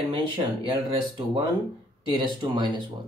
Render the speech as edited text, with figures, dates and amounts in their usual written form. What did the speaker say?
Mention L raised to 1 T raised to minus 1.